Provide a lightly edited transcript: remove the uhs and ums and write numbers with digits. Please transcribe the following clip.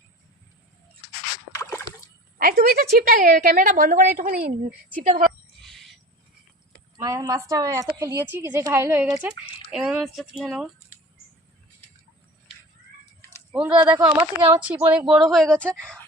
আরে তুমি তো ছিপটা, ক্যামেরাটা বন্ধ করে একটুখানি ছিপটা ধরো। মাছটা এত খেলিয়েছি যে ঘায়ল হয়ে গেছে। এবার মাছটা তুলে নেবো। বন্ধুরা দেখো, আমার থেকে আমার ছিপ অনেক বড় হয়ে গেছে।